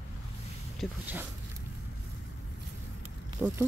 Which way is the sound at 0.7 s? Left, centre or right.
Centre.